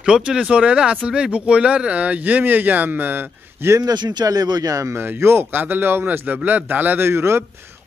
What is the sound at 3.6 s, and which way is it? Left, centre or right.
Speech, right.